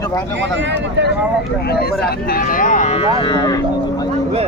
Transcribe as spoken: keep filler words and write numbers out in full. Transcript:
ভাঙলে কথা।